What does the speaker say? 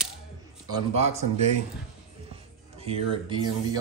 Unboxing day here at DMV.